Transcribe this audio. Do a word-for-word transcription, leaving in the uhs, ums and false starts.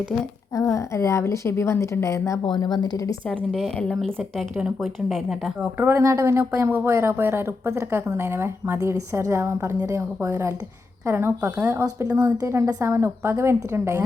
രാവിലെ ഷെബി വന്നിട്ടുണ്ടായിരുന്നു. അപ്പോൾ ഓന് വന്നിട്ട് ഡിസ്ചാർജിന്റെ എല്ലാം എല്ലാം സെറ്റാക്കിയിട്ട് ഓന് പോയിട്ടുണ്ടായിരുന്നു കേട്ടോ. ഡോക്ടർ പറയുന്നാട്ട് പിന്നെ ഉപ്പ നമുക്ക് പോയറാ പോയറാ ഉപ്പ തിരക്കാക്കുന്നുണ്ടായിരുന്നേ, മതി ഡിസ്ചാർജ് ആവാൻ പറഞ്ഞിട്ട് നമുക്ക് പോയറായിട്ട്. കാരണം ഉപ്പാക്ക് ഹോസ്പിറ്റലിൽ നിന്ന് വന്നിട്ട് രണ്ട് സാമാനം ഉപ്പാക്ക് വെന്തിട്ടുണ്ടായി.